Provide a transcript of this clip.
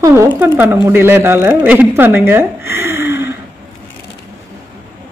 Open பண்ண முடியல என்னால், வெயிட் பண்ணுங்க.